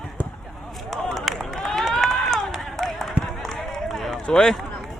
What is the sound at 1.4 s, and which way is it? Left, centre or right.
Run, centre.